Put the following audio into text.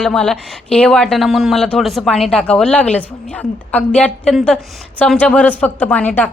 मला की हे वाटणं म्हणून मला थोडंसं पाणी टाकावं लागलंच, पण मी अगदी अत्यंत चमचाभरच फक्त पाणी टाक.